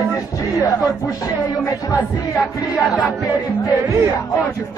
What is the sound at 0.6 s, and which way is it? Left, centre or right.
Speech, left.